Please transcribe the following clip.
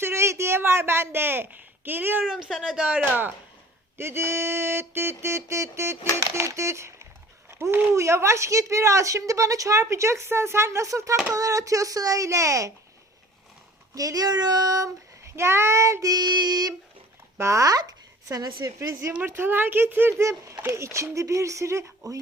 Sürü hediye var bende. Geliyorum sana doğru. Düdüt düt düt düt düt düt düt düt. Uuu, yavaş git biraz. Şimdi bana çarpacaksın. Sen nasıl taklalar atıyorsun öyle? Geliyorum. Geldim. Bak, sana sürpriz yumurtalar getirdim. Ve içinde bir sürü oyun.